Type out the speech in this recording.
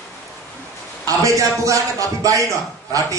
අපේ ජම්බු ගන්න අපි බයිනවා. රටේ.